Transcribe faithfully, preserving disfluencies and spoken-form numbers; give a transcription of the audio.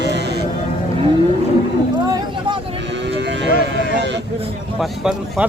पाच पाच पाच.